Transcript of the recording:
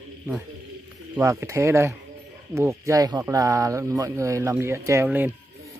Này. Và cái thế đây, buộc dây hoặc là mọi người làm gì treo lên.